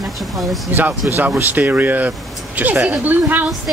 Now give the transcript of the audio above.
Metropolis. Is that Wisteria just there? See the blue house there?